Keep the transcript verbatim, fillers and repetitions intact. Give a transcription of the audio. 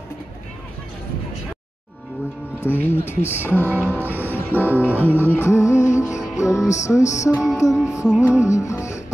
永地脫身，離棄的任水心跟火熱。